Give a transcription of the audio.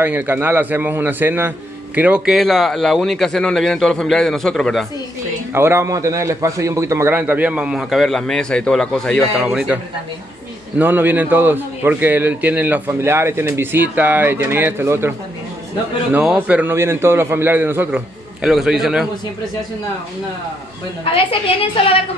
En el canal hacemos una cena. Creo que es la única cena donde vienen todos los familiares de nosotros, ¿verdad? Sí. Ahora vamos a tener el espacio ahí un poquito más grande también. Vamos a caber las mesas y toda la cosa ahí, va a estar más bonito. No, no vienen todos, porque tienen los familiares, tienen visitas, y tienen esto, el otro. No, pero no vienen todos los familiares de nosotros. Es lo que estoy diciendo yo. Como siempre se hace una bueno. A veces vienen solo a ver cómo